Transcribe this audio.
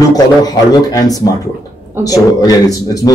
Blue collar, hard work and smart work. Okay. So again, it's no.